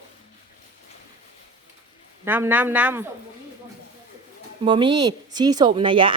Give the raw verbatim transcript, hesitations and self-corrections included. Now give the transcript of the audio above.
นำนำนำ บ่มีสีส้มนะอย่า.